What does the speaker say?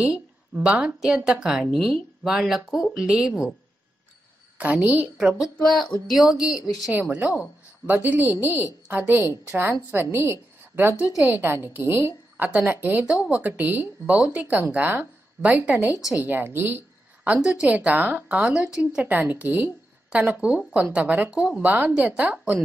బాధ్యత కానీ వాళ్లకు లేవు. కానీ ప్రభుత్వ ఉద్యోగి విషయములో బదిలీని, అదే ట్రాన్స్ఫర్ని రద్దు చేయడానికి అతను ఏదో ఒకటి భౌతికంగా బయటనే చెయ్యాలి. అందుచేత ఆలోచించటానికి తనకు కొంతవరకు బాధ్యత ఉంది.